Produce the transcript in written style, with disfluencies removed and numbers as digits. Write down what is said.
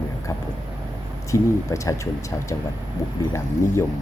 มืองครับผม ที่นี่ประชาชนชาวจังหวัดบุรีรัมย์นิยม